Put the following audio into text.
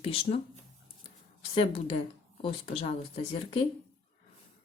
Успішно. Все буде, ось, пожалуйста, зірки.